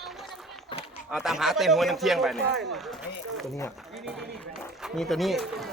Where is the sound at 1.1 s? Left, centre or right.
Centre.